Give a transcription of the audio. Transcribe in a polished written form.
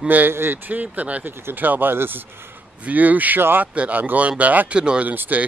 May 18th, and I think you can tell by this view shot that I'm going back to Northern Station.